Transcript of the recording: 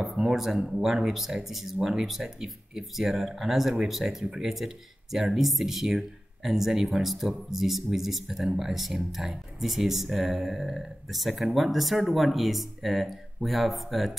More than one website, this is one website. If there are another website you created, they are listed here, and then you can stop this with this button by the same time. This is the second one. The third one is we have